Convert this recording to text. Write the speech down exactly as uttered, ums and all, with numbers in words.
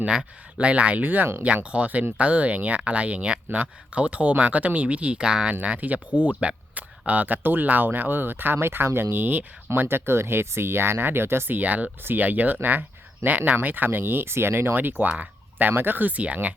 นะ หลาย ๆ เรื่องอย่าง call center อย่างเงี้ยอะไรอย่างเงี้ยเนาะเขาโทรมาก็จะมีวิธีการนะที่จะพูดแบบ เอ่อกระตุ้นเรานะเออถ้าไม่ทำอย่างนี้มันจะเกิดเหตุเสียนะ เดี๋ยวจะเสียเสียเยอะนะ แนะนำให้ทำอย่างนี้เสียน้อย ๆ ดีกว่า แต่มันก็คือเสียไง